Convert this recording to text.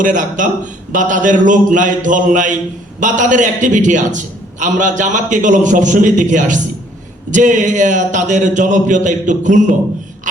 করে রাখতাম, বা তাদের লোক নাই, দল নাই, বা তাদের অ্যাক্টিভিটি আছে। আমরা জামাতকে কলম সবসময় দেখে আসছি যে তাদের জনপ্রিয়তা একটু ক্ষুণ্ণ।